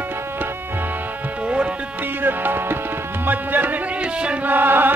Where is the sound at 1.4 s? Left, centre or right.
Right.